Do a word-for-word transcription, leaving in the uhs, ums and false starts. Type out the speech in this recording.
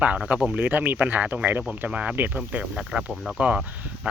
ปล่านะครับผมหรือถ้ามีปัญหาตรงไหนเดี๋ยวผมจะมาอัปเดตเพิ่มเติมนะครับผมแล้วก็